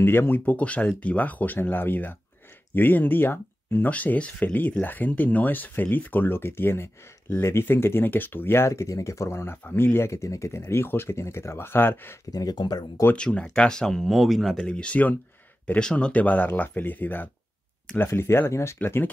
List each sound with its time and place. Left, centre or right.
0.0 s speech: left
12.3 s speech: left
13.1 s speech: centre
14.6 s speech: centre; by 19.0 s left